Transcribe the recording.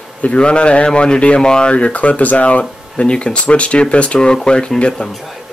If you run out of ammo on your DMR, your clip is out, then you can switch to your pistol real quick and get them.